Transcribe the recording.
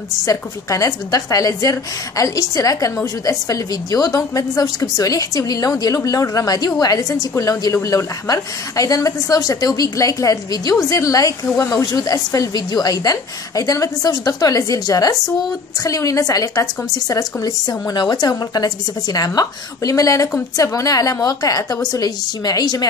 تشتركوا في القناة بالضغط على زر الاشتراك الموجود أسفل الفيديو. donc ما تنساوش تكبسوا عليه حتى يولي اللون ديالو باللون الرمادي، وهو عادة تيكون اللون ديالو باللون الأحمر. أيضا ما تنساوش تعطيو big like لهذا الفيديو، وزر like هو موجود أسفل الفيديو. أيضا ما تنساوش تضغطوا على زر الجرس وتخليوا لنا تعليقاتكم، استفساراتكم التي تهمنا وتهم القناة بصفة عامة، ولما لا انكم تتابعونا على مواقع التواصل الاجتماعي جميع.